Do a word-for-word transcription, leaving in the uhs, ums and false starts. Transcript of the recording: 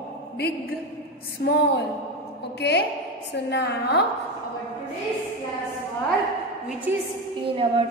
Big, small. Okay. So now our today's class work, which is in our